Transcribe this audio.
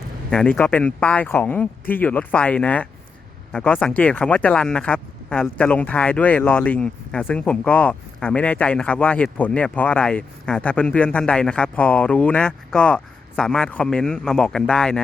นี่ก็เป็นป้ายของที่หยุดรถไฟนะ แล้วก็สังเกตคำว่าจรัญนะครับ จะลงท้ายด้วยลอลิงซึ่งผมก็ไม่แน่ใจนะครับว่าเหตุผลเนี่ยเพราะอะไรถ้าเพื่อนๆท่านใดนะครับ พอรู้นะก็สามารถคอมเมนต์มาบอกกันได้นะ